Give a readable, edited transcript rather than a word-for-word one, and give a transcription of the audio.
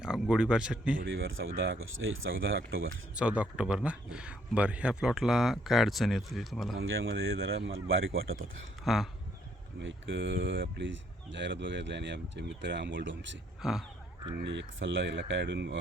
गोडीबार छाटणी? Godibar 14 August, 14 October. 14 October ना? बरं, ह्या प्लॉटला काय अडचण येत होती तुम्हाला? मुंग्यामध्ये जरा मला बारीक वाटत होता. मग एक आपली जाहिरात बघितली आणि आमचे मित्र अमोल ढोमसे, त्यांनी एक सल्ला दिला काय अडून.